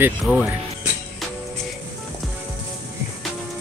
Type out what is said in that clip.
Get going.